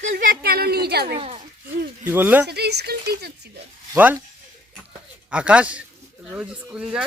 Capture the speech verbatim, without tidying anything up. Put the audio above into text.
School bag কেন নিয়ে যাবে? কি বললো? সেটা স্কুল টিচার ছিল। বল আকাশ। রোজ স্কুল যায়।